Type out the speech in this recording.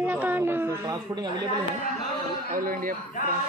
Transporting available है ना? All India.